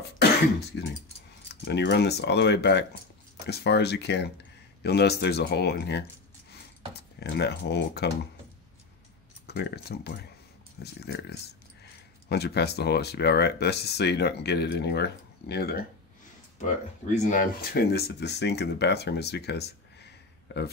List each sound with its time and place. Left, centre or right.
0.7 s speech: left
7.2 s speech: left
9.5 s speech: left
17.1 s speech: left